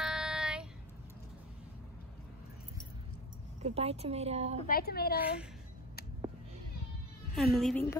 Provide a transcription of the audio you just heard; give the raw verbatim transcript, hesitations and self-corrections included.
Goodbye, tomato. Goodbye, tomato. I'm leaving.